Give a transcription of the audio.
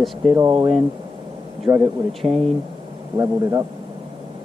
Disked it all in, drug it with a chain, leveled it up.